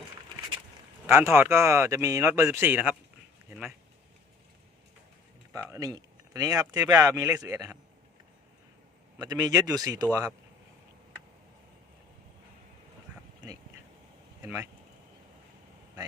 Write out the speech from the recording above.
การถอดก็จะมีน็อตเบอร์14นะครับ เห็นไหม เปล่านี่ตัวนี้ครับที่ว่ามีเลข11นะครับ มันจะมียึดอยู่4ตัวครับ นี่ เห็นไหม ไหน